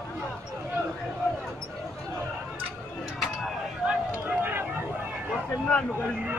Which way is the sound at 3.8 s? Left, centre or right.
Centre.